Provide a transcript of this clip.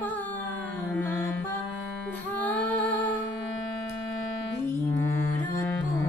পা মা পা ধা। বিমূরত।